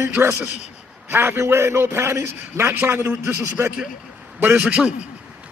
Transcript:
Dresses, half ain't wearing no panties, not trying to disrespect you, but it's the truth.